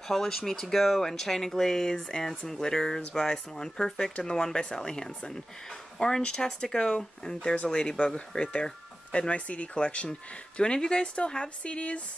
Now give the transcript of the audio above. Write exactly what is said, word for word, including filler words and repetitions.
Polish Me To Go and China Glaze and some glitters by Salon Perfect and the one by Sally Hansen. Orange Tastico, and there's a ladybug right there. And my C D collection. Do any of you guys still have C Ds?